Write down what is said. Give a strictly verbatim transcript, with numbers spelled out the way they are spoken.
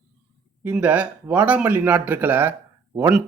இந்த வாடாமல்லி நாற்றுக்களை ஒன்.